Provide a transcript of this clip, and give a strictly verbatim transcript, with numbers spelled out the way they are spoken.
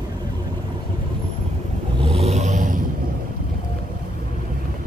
(no speech)